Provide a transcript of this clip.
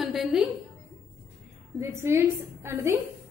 అంటే the fields and the